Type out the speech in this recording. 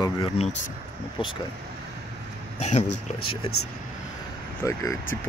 Вернуться. Ну, пускай. Возвращается. Так, типа.